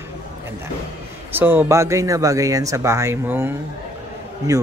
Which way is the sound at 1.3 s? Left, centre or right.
Centre.